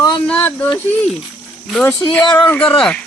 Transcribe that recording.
ના ડોશી ડોશી હેરાન કરે.